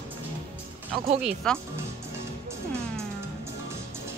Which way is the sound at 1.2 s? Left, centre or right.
Centre.